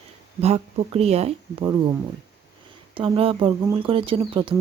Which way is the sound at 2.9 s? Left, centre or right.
Right.